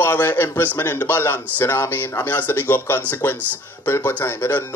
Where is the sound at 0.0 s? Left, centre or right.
Left.